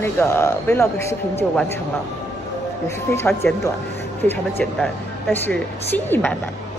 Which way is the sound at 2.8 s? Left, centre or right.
Centre.